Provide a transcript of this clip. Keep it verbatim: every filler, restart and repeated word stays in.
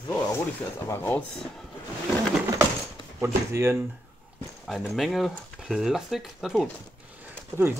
So, da hole ich sie jetzt aber raus. Und wir sehen eine Menge Plastik. Natürlich, natürlich.